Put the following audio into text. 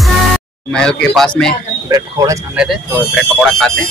महल के पास में ब्रेड पकौड़ा छान रहे थे, तो ब्रेड पकौड़ा खाते हैं।